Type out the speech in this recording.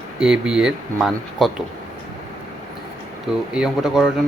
A B এর মান কত? তো এই অঙ্কটা করার জন্য।